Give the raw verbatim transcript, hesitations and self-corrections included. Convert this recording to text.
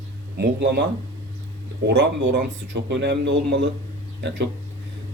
Muhlama oran ve orantısı çok önemli olmalı. Yani çok.